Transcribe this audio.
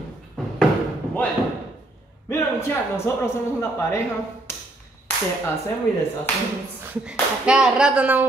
Bueno, mira muchachos, nosotros somos una pareja que hacemos y deshacemos. A cada rato no.